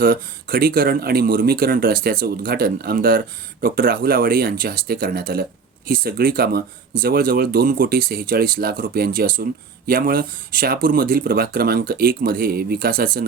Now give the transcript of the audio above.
खडीकरण आणि मुर्मीकरण रस्त्याचं उद्घाटन आमदार डॉक्टर राहुल आवाडे यांच्या हस्ते करण्यात आलं. ही सगळी कामं जवळजवळ 2 कोटी 46 लाख रुपयांची असून यामुळं शहापूरमधील प्रभाग क्रमांक 1मध्ये विकासाचं.